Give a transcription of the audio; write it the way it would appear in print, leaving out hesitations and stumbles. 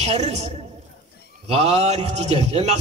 Ḥerres. Ɣar iɣ t-tafit.